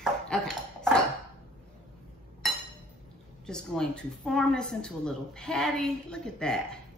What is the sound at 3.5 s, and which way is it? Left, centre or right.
A woman's voice, centre.